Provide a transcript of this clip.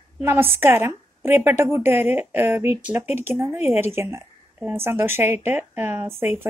നമസ്കാരം പ്രിയപ്പെട്ട കൂട്ടുകാർ, വീട്ടിലൊക്കെ ഇരിക്കുന്നെന്ന് വിചാരിക്കുന്നു. സന്തോഷമായിട്ട് സേഫ്.